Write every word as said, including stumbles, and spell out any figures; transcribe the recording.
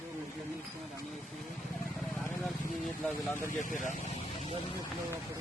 ఇట్లా వీళ్ళందరూ చెప్పారా? అందరినీ.